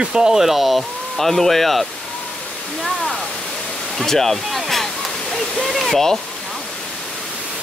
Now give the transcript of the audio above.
Fall at all on the way up? No. Good job. I did it. Fall? No.